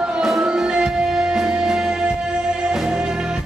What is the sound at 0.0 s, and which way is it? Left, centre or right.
Music, centre.